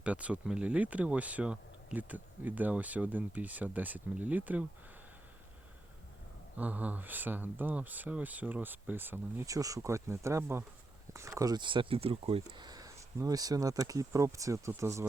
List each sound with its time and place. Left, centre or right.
0.0 s speech: centre
6.6 s speech: centre